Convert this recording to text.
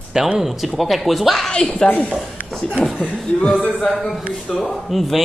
Tão, tipo, qualquer coisa, uai, sabe? Tipo, E você sabe quanto custou? Um.